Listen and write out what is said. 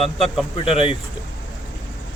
అంతా కంప్యూటరైజ్డ్.